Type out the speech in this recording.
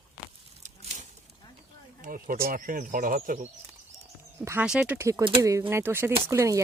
ছোট মাছ সঙ্গে ঝড় হচ্ছে খুব। ভাষা একটু ঠিক করে দিবি, নাই তোর সাথে স্কুলে নিয়ে।